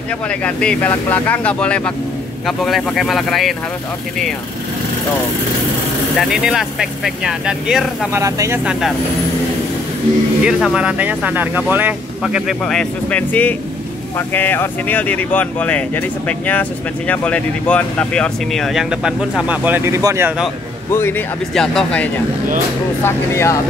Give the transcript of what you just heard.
Boleh ganti, pelek belakang nggak boleh pakai velg lain, harus orisinil. Tuh. Dan inilah spek-speknya. Dan gear sama rantainya standar. Gear sama rantainya standar, nggak boleh pakai triple S. Suspensi pakai orsinil di ribbon boleh. Jadi speknya suspensinya boleh di ribbon tapi orsinil. Yang depan pun sama boleh di ribbon ya, toh. Bu, ini habis jatuh kayaknya. Rusak ini ya.